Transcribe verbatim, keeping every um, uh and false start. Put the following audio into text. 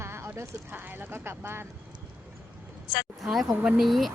ออเดอร์สุดท้ายแล้วก็กลับบ้าน สุดท้ายของวันนี้